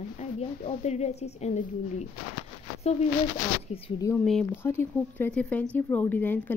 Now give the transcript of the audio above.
Ideas of the dresses and the jewellery. So viewers, आज की इस वीडियो में बहुत ही खूबसूरत से fancy frock design.